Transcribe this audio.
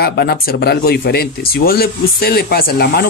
Van a observar algo diferente. Si usted le pasa la mano